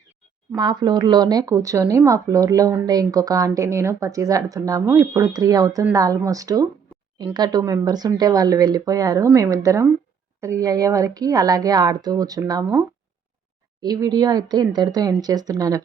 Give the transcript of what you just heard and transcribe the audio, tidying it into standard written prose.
మా ఫ్లోర్లోనే కూర్చొని మా ఫ్లోర్లో ఉండే ఇంకొక ఆంటీ నేను పచ్చీస్ ఆడుతున్నాము. ఇప్పుడు 3 అవుతుంది ఆల్మోస్ట్. ఇంకా 2 మెంబర్స్ ఉంటే వాళ్ళు వెళ్ళిపోయారు. మేమిద్దరం 3 అయ్యే వరకు అలాగే ఆడుతూ కూర్చున్నాము. ఈ వీడియో అయితే ఇంతటితో ఎండ్ చేస్తున్నాను.